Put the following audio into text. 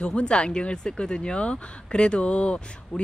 저 혼자 안경을 썼거든요. 그래도 우리.